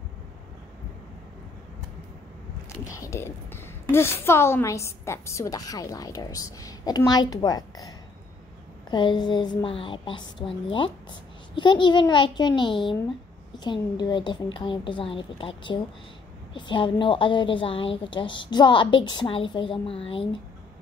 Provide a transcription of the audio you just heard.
Okay, dude. Just follow my steps with the highlighters. It might work, because this is my best one yet. You can even write your name. You can do a different kind of design if you'd like to. If you have no other design, you could just draw a big smiley face on mine.